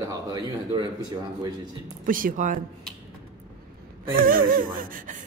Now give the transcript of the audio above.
好喝，因为很多人不喜欢喝威士忌，不喜欢。但有很多人喜欢。